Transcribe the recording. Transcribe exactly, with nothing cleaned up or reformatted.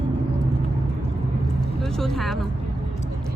You should have เนาะ.